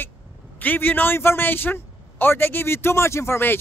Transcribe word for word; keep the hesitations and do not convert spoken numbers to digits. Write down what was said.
Give you no information or they give you too much information.